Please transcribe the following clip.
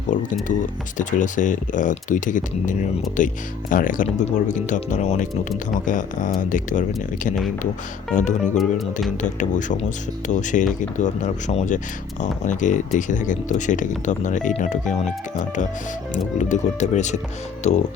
পর্ব কিন্তু আসতে চলেছে 2 থেকে 3 দিনের মতোই। আর 91 পর্বে কিন্তু আপনারা অনেক নতুন ধামাকা দেখতে পারবেন। এখানে কিন্তু ধনী গরিবের মধ্যে কিন্তু একটা বৈষম্য, তো সেটা কিন্তু আপনারা সমাজে অনেকে দেখে থাকেন। তো সেটা কিন্তু আপনারা এই নাটকে অনেকটা উপলব্ধি করতে পেরেছেন। তো।